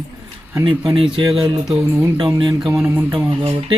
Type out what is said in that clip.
అన్ని పని చేయగలుగుతావు, నువ్వు ఉంటాం, నేను మనం ఉంటాము కాబట్టి.